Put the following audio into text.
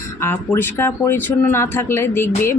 আর পরিষ্কার পরিচ্ছন্ন না থাকলে দেখবে।